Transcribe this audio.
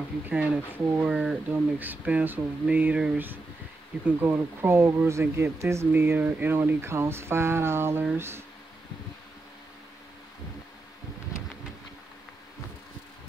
If you can't afford them expensive meters, you can go to Kroger's and get this meter. It only costs $5.